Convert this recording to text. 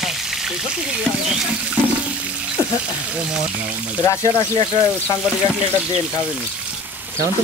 Russian আসলে একটা সাংবাদিক আসলে একটা দেন খাবেন।